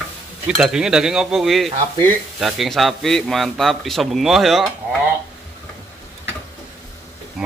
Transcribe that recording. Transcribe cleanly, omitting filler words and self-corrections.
Kuwi dagingnya daging apa kuwi? Sapi. Daging sapi, mantap, iso bengoh ya. Oh.